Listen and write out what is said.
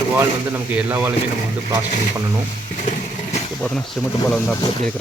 வால் வந்து நமக்கு எல்லா வாலுமே நம்ம வந்து பிளாஸ்டரிங் பண்ணணும். இப்போ பார்த்தோன்னா சிமெண்ட் பால் வந்து அப்ளை பண்ணியிருக்கிறாங்க.